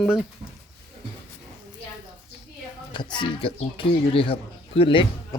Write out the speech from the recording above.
เบิ่ง คัดซี่ก็โอเคอยู่ดีครับ พื้นเหล็ก